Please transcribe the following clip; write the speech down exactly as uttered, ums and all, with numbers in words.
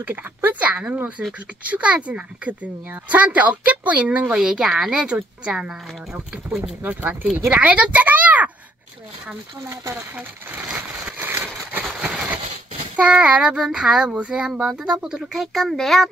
그렇게 나쁘지 않은 옷을 그렇게 추가하진 않거든요. 저한테 어깨뽕 있는 거 얘기 안 해줬잖아요. 어깨뽕 있는 걸 저한테 얘기를 안 해줬잖아요! 저의 반품하도록 할게요. 자, 여러분 다음 옷을 한번 뜯어보도록 할 건데요.